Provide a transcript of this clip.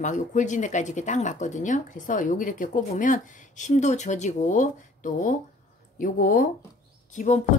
막 요 골진대까지 이렇게 딱 맞거든요. 그래서 여기 이렇게 꼽으면 심도 젖이고 또 요거 기본.